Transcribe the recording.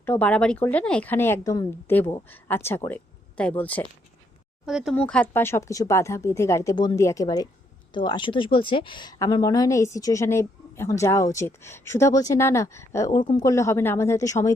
একটাও বাড়াবাড়ি করলে না এখানে একদম দেবো আচ্ছা করে, তাই বলছে। ওদের তো মুখ হাত পা সব কিছু বাঁধা বেঁধে গাড়িতে বন্দি একেবারে। তো আশুতোষ বলছে আমার মনে হয় না এই সিচুয়েশানে এখন যাওয়া উচিত। সুধা বলছে না না, ওরকম করলে হবে না, আমাদের হাতে সময়।